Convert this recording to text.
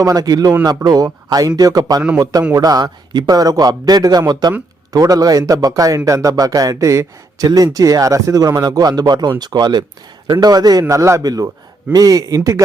మనకి ఇల్లు ఉన్నప్పుడు ఆ ఇంటి యొక్క పన్నును మొత్తం కూడా ఇప్పటి వరకు అప్డేట్గా మొత్తం టోటల్గా ఎంత బకాయి అంటే అంత బకాయి అంటే చెల్లించి ఆ రసీదు కూడా మనకు అందుబాటులో ఉంచుకోవాలి. రెండవది నల్లా బిల్లు. మీ ఇంటికి.